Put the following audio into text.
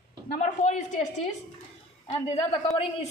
Number 4 is testis, and these are the covering is.